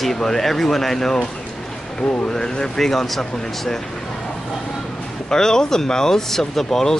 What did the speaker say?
About it. Everyone I know, oh, they're big on supplements there. Are all the mouths of the bottles